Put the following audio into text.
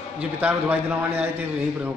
ये पिता को दवाई दिलवाने आए थे तो यहीं पर।